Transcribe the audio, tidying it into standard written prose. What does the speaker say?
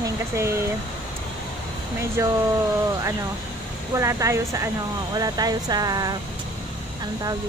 Kasi medyo ano, wala tayo sa anong tawag.